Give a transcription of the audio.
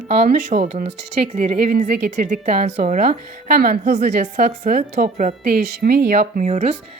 Almış olduğunuz çiçekleri evinize getirdikten sonra hemen hızlıca saksı toprak değişimi yapmıyoruz.